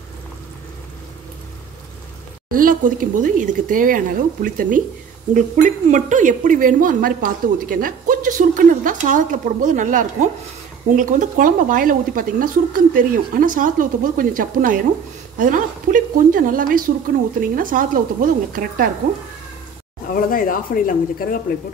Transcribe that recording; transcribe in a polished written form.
நல்லா கொதிக்கும் போது இதுக்கு தேவையான அளவு புளித்தண்ணி. உங்களுக்கு புளிப்பு மட்டும் எப்படி வேணுமோ அந்த மாதிரி பார்த்து ஊற்றிக்கோங்க. கொஞ்சம் சுருக்குன்னு இருந்தால் சாதத்தில் போடும்போது நல்லாயிருக்கும். உங்களுக்கு வந்து குழம்ப வாயில் ஊற்றி பார்த்தீங்கன்னா சுருக்குன்னு தெரியும். ஆனால் சாதத்தில் ஊற்றும் போது கொஞ்சம் சப்புன்னு ஆயிரும். அதனால் புளி கொஞ்சம் நல்லாவே சுருக்குன்னு ஊற்றுனீங்கன்னா சாதத்தில் ஊற்றும் போது உங்களுக்கு கரெக்டாக இருக்கும். அவ்வளோதான். இதை ஆஃப் பண்ணிடலாம். கொஞ்சம் கருவேப்பிலை போட்டு.